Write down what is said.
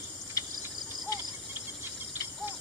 (no speech)